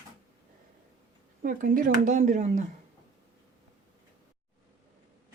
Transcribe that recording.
Bakın bir ondan bir ondan.